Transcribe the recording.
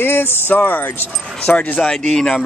Is Sarge. Sarge's ID number.